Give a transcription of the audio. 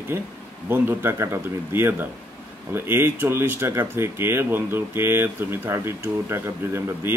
বন্ধুর টাকাটা তুমি দিয়ে দাও। তাহলে এই 40 টাকা থেকে বন্ধুকে তুমি 32 টাকা যদি আমরা দিয়ে